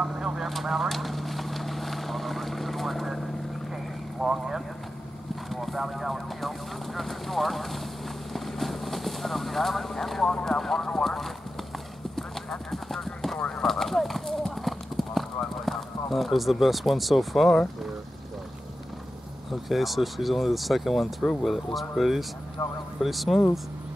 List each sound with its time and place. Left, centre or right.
0.0 s vehicle: centre
0.5 s vehicle: centre
4.2 s speech: centre
8.3 s vehicle: centre
10.2 s speech: centre
12.2 s clip-clop: centre
13.6 s horse: centre
14.6 s clip-clop: centre
19.7 s speech: centre
22.6 s speech: left
22.9 s speech: centre